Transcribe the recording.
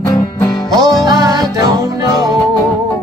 Oh, I don't know.